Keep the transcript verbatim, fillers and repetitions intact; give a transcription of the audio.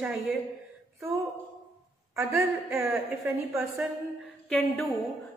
चाहिए। तो other if any person can do.